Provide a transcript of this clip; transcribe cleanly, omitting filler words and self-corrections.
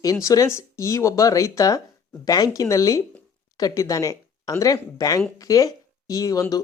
Insurance ಈ ಒಬ್ಬ ರೈತ ಬ್ಯಾಂಕಿನಲ್ಲಿ ಕಟ್ಟಿದ್ದಾನೆ. ಅಂದರೆ ಬ್ಯಾಂಕ್ಗೆ ಈ ಒಂದು.